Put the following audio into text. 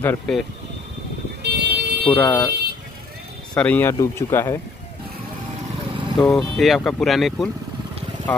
घर पे पूरा सरैया डूब चुका है। तो ये आपका पुराने पुल।